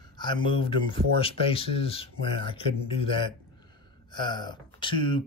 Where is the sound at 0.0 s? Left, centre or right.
Centre.